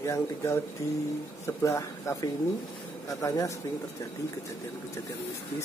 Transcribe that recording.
Yang tinggal di sebelah kafe ini katanya sering terjadi kejadian-kejadian mistis.